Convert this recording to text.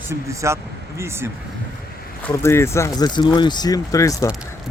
78. Продається за ціною 7300.